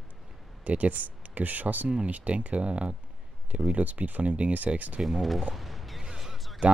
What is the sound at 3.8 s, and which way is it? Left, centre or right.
Speech, right.